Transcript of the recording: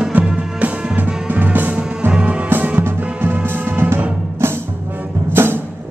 (no speech)